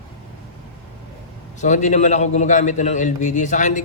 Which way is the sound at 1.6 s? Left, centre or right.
Centre.